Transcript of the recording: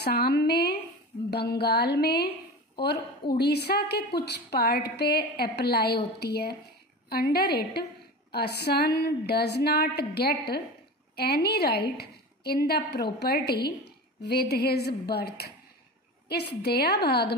Assam में, बंगाल में और उड़ीसा के कुछ पार्ट पे अप्लाई होती है। Under it a son does not get any right in the property with his birth. इस दया भाग।